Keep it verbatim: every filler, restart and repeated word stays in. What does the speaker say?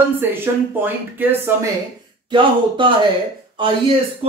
Compensation point के समय क्या होता है, आइए इसको।